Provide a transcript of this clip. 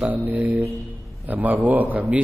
Tany Maroc.